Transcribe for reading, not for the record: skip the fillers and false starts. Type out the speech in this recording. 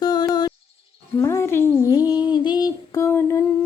మరి ఏ దిక్కునున్న.